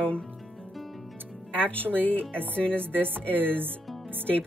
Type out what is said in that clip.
Actually, as soon as this is stapled